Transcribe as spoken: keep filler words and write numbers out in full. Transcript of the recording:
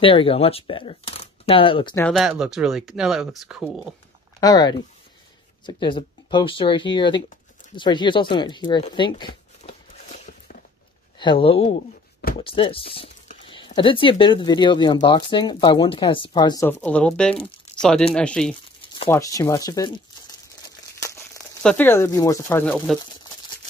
There we go, much better. Now that looks, now that looks really, now that looks cool. Alrighty. It's like there's a poster right here. I think this right here is also right here, I think. Hello. What's this? I did see a bit of the video of the unboxing, but I wanted to kind of surprise myself a little bit, so I didn't actually watch too much of it. So I figured it would be more surprising to open up.